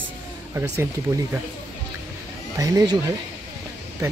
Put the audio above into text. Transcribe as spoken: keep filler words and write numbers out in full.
अग्रसेन की बोली का। पहले जो है।